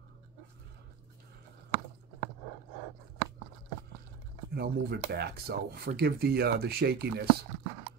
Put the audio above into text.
And I'll move it back, so forgive the shakiness.